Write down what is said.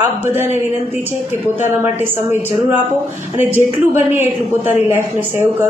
આપ બધાને વિનંતી છે કે પોતાના માટે સમય જરૂર આપો અને જેટલું બને એટલું પોતાની લાઈફને સેવ કરો.